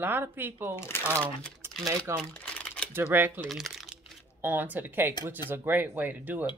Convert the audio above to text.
A lot of people make them directly onto the cake, which is a great way to do it.